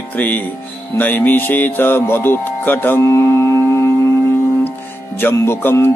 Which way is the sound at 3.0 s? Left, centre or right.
Left.